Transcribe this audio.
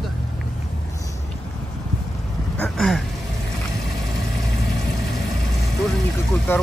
Тоже никакой.